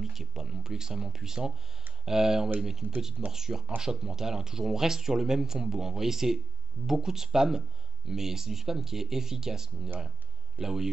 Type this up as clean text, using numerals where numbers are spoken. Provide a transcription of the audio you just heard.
Qui est pas non plus extrêmement puissant. On va lui mettre une petite morsure, un choc mental. Hein. Toujours, on reste sur le même combo. Hein. Vous voyez, c'est beaucoup de spam, mais c'est du spam qui est efficace, mine de rien. Là, vous voyez,